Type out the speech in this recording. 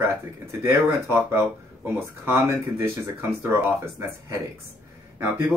Chiropractic, and today we're going to talk about one of the most common conditions that comes through our office, and that's headaches. Now, people